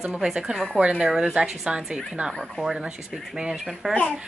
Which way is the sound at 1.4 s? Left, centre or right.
Right.